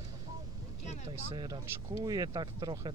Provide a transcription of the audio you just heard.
Tutaj sobie raczkuje tak trochę.